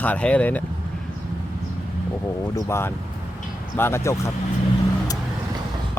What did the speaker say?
ขาแท้เลยเนี่ย โอ้โห ดูบาน บานกระจกครับ